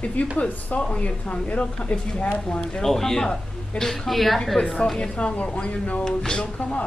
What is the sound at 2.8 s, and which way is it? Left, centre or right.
Speech, centre.